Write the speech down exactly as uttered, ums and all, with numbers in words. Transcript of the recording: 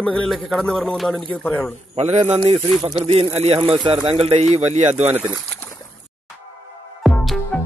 മേഖലയിലേക്ക് കടന്നു വരണമെന്നാണ് എനിക്ക് പറയാനുള്ളത്. വളരെ നന്ദി ശ്രീ ഫക്രുദ്ദീൻ അലി അഹമ്മദ് സാർ, താങ്കളുടെ ഈ വലിയ അധ്വാനത്തിന്.